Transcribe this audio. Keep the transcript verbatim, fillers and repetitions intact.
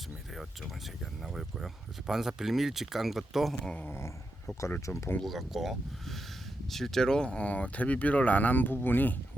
이쪽은 색이 안 나고 있고요. 그래서 반사필름 일찍 깐 것도 어, 효과를 좀 본 것 같고, 실제로 어, 퇴비비료를 안 한 부분이.